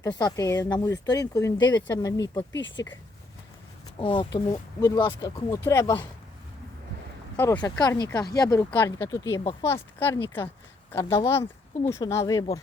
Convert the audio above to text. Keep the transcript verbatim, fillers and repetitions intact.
Писати на мою сторінку, він дивиться, мій підписчик. О, тому, будь ласка, кому треба. Хороша карніка. Я беру карніка, тут є бакфаст, карніка, кардаван, кому що на вибор.